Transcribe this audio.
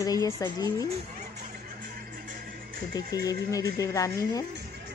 रही है सजी हुई। तो देखिए ये भी मेरी देवरानी है।